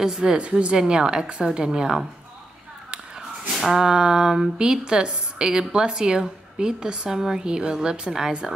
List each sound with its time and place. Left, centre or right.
0.0 s speech: centre
0.4 s a woman's voice: right
3.4 s speech: centre